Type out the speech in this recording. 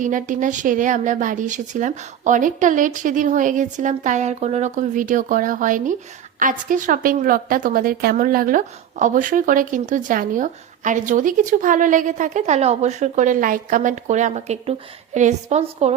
Dinner টিনার সেরে আমরা বাড়ি এসেছিলাম। অনেকটা লেট সেদিন হয়ে গেছিলাম, তাই আর কোনো রকম ভিডিও করা হয়নি। আজকের শপিং ব্লগটা তোমাদের কেমন লাগলো অবশ্যই করে কিন্তু জানিও। আর যদি কিছু ভালো লেগে থাকে তাহলে অবশ্যই করে লাইক কমেন্ট করে আমাকে একটু রেসপন্স করো।